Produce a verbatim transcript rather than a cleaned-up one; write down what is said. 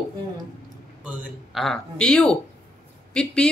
อืม ปืน อ่า ปิ้ว ปิดปิ้ว.